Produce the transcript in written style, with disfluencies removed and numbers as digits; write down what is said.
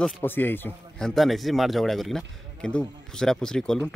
ଜବରଦସ୍ତ ପଶି ଆଇଛୁ, ହେନ୍ତା ନାଇଁ ସେ ମାଡ଼ ଝଗଡ଼ା କରିକିନା, କିନ୍ତୁ ଫୁସରା ଫୁସରି କଲୁ।